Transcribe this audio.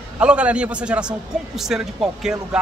Alô, galerinha, você é geração concurseira de qualquer lugar.